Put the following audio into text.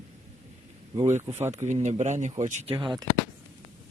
Велику фатку він не бере, не хоче тягати.